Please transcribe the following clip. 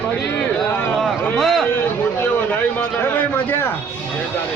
મજા.